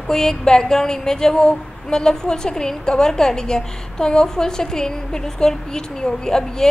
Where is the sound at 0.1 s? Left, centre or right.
Centre.